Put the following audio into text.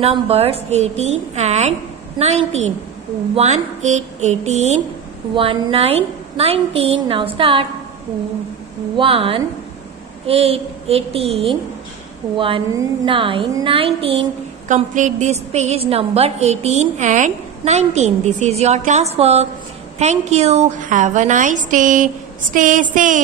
Numbers 18 and 19. 1 8 18, 1 9 19. Now start. 1 8 18, 1 9 19. Complete this page number 18 and 19. This is your classwork. Thank you. Have a nice day. Stay safe.